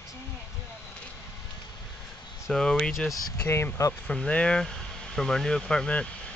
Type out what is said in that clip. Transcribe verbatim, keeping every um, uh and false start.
So we just came up from there, from our new apartment.